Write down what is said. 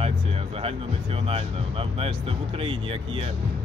Загальнонаціональна. Вона, знаєш, це в Україні, як є.